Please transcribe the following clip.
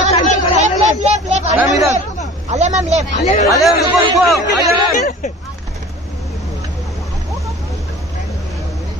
Left left left left. Ma'am इधर। Alia ma'am left. Alia रुको रुको, आलिया मैम।